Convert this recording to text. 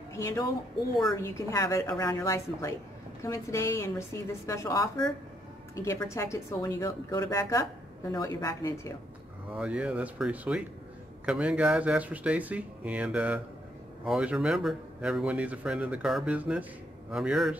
handle, or you can have it around your license plate. Come in today and receive this special offer and get protected so when you go to back up, you'll know what you're backing into. Oh yeah, that's pretty sweet. Come in, guys, ask for Stacy, and always remember, everyone needs a friend in the car business. I'm yours.